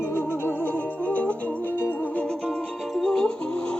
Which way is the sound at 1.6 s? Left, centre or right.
Left.